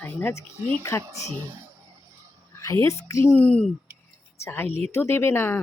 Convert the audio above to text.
সাইনাজ কি খাচ্ছে? আইসক্রিম। চাইলে তো দেবে না।